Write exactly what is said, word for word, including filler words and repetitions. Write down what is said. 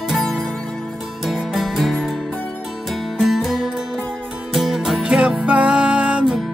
I can't find the